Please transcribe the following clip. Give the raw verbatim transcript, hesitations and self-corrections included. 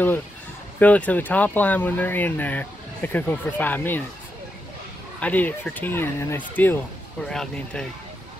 Fill it, fill it to the top line when they're in there. I cook them for five minutes. I did it for ten and they still were al dente.